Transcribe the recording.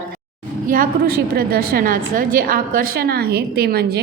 ह्या कृषी प्रदर्शनाचं जे आकर्षण आहे ते म्हणजे.